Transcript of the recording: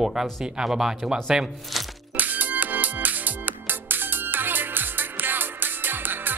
Của Galaxy A33 cho các bạn xem.